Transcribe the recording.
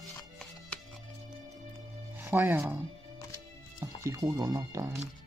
Feuer. Ach, die Holo noch da.